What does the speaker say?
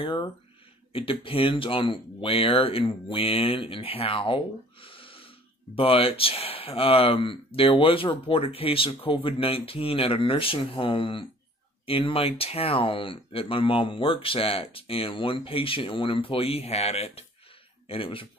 It depends on where and when and how. But there was a reported case of COVID-19 at a nursing home in my town that my mom works at, and one patient and one employee had it, and it was